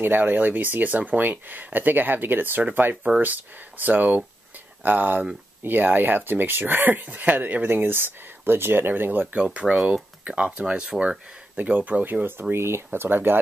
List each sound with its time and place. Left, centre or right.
0.0 s speech: right
9.3 s speech: right